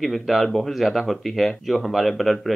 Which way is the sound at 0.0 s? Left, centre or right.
Centre.